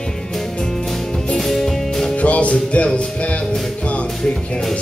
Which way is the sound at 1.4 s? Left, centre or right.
Centre.